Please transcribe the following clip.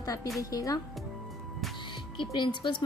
आप ये देखिएगा कि प्रिंसिपल्स।